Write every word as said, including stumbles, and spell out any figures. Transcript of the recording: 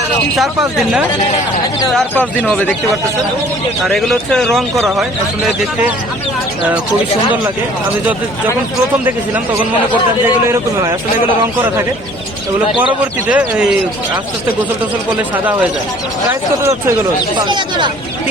চার পাঁচ দিন না, চার পাঁচ দিন হবে, দেখতে পারতেছেন। আর এগুলো হচ্ছে রং করা হয়, আসলে দেখতে আহ, খুবই সুন্দর লাগে। আমি যত- যখন প্রথম দেখেছিলাম তখন মনে করতাম যে এগুলো এরকমই হয়, আসলে এগুলো রং করা থাকে। এগুলো পরবর্তীতে এই আস্তে আস্তে গোসল টোসল করলে সাদা হয়ে যায়। প্রাইস কত যাচ্ছে এগুলো?